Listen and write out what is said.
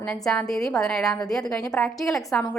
15-ാം തീയതി 17-ാം തീയതി. അത് കഴിഞ്ഞ് പ്രാക്ടിക്കൽ എക്സാമും.